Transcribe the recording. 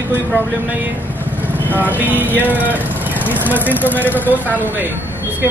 कोई प्रॉब्लम नहीं है। अभी यह इस मशीन को मेरे को 2 साल हो गए। उसके।